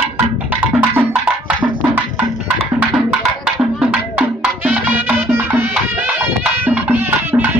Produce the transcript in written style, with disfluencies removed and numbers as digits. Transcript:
(no speech)